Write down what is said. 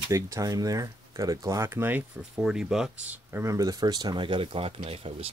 Big time there. Got a Glock knife for 40 bucks. I remember the first time I got a Glock knife, I was